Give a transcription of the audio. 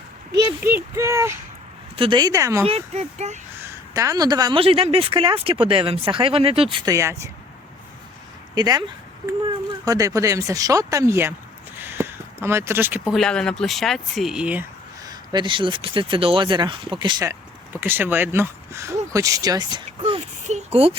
Туди йдемо? Та, ну давай, може, йдемо без коляски подивимося, хай вони тут стоять. Йдемо? Мама. Ходи, подивимося, що там є. А ми трошки погуляли на площадці і вирішили спуститися до озера, поки ще видно хоч щось. Купці. Куп.